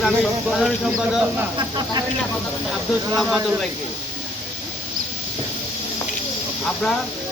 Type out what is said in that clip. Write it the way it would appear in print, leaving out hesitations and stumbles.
আমি সাধারণ সম্পাদক আব্দুল সালাম বাদল ভাইকে। আমরা।